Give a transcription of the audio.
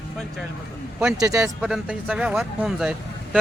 45. 45 पर्यंत हिचा व्यवहार होऊन जाईल. तर.